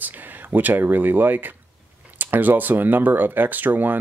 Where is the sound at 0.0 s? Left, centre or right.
Right.